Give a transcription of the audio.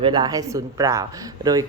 เวลาให้สูญเปล่าโดย